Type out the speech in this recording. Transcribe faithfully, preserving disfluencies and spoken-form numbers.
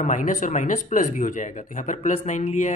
Minus और minus plus भी हो जाएगा, तो यहाँ पर प्लस नाइन लिया।